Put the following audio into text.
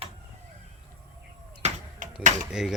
তো এই।